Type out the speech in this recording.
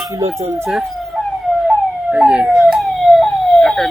Kilo চলছে। এই যে এক।